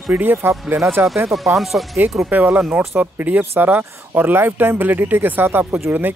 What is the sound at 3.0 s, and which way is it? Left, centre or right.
Speech, right.